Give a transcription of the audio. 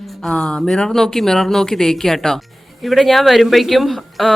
Mirror നോക്കി mirror നോക്കി തേക്കുക കേട്ടോ. ഇവിടെ ഞാൻ വരുമ്പോഴേക്കും.